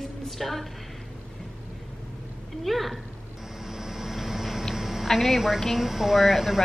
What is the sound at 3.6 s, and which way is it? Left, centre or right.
Vehicle, centre.